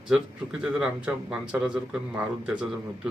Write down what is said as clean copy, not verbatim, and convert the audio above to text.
जर चुकीचे जर आमच्या माणसाला जर कोण मारून त्याचा जर मृत्यू.